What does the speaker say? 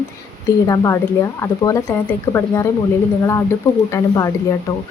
തീയിടാൻ പാടില്ല. അതുപോലെ തന്നെ തെക്ക് പടിഞ്ഞാറേ മൂലയിൽ നിങ്ങൾ അടുപ്പ് കൂട്ടാനും പാടില്ല കേട്ടോ.